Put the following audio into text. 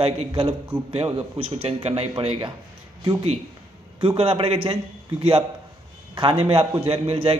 एक गलत ग्रुप में है और आपको इसको चेंज करना ही पड़ेगा। क्यों करना पड़ेगा चेंज? क्योंकि आप खाने में आपको जहर मिल जाएगा।